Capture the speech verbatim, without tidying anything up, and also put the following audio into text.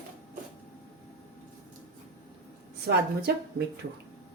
સ્વાદ મુજબ મીઠું.